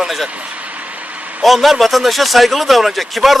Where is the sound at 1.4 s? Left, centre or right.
Centre.